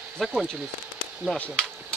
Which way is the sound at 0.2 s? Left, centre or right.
Centre.